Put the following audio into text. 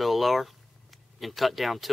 A little lower and cut down to